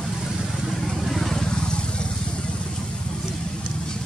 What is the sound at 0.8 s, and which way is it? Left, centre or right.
Vehicle, centre.